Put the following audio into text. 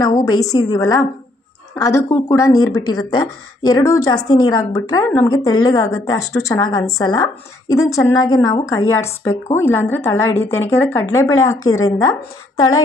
ನಾವು ಬೇಯಿಸಿದ್ದೀವಲ್ಲ, ಅದಕ್ಕೂ ಕೂಡ ನೀರು ಬಿಟ್ಟಿರುತ್ತೆ. ಎರಡೂ ಜಾಸ್ತಿ ನೀರಾಗಿಬಿಟ್ರೆ ನಮಗೆ ತೆಳ್ಳಗಾಗುತ್ತೆ, ಅಷ್ಟು ಚೆನ್ನಾಗಿ ಅನಿಸಲ್ಲ. ಇದನ್ನು ಚೆನ್ನಾಗಿ ನಾವು ಕೈ ಆಡಿಸ್ಬೇಕು, ಇಲ್ಲಾಂದರೆ ತಳ ಹಿಡಿಯುತ್ತೆ. ಯಾಕೆಂದರೆ ಕಡಲೆಬೇಳೆ ಹಾಕಿದ್ರಿಂದ ತಳ.